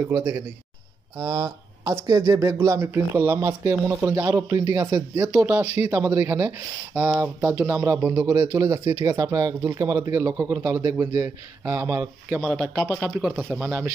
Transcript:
ব্যাগগুলো দেখে নিই। আজকে যে ব্যাগগুলো আমি প্রিন্ট করলাম, আজকে মনে করেন যে আরও প্রিন্টিং আছে, এতটা শীত আমাদের এখানে, তার জন্য আমরা বন্ধ করে চলে যাচ্ছি। ঠিক আছে, আপনারা জুল ক্যামেরার দিকে লক্ষ্য করেন তাহলে দেখবেন যে আমার ক্যামেরাটা কাঁপাকাঁপি করতেছে, মানে আমি।